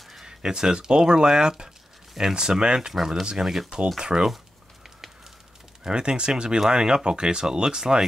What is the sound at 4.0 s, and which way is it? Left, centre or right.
Speech, centre.